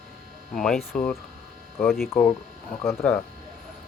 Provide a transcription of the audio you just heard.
ಮೈಸೂರು, ಕೋಜಿಕೋಡ್ ಮುಖಾಂತರ.